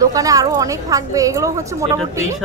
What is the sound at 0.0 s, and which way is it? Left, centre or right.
A woman's voice, centre.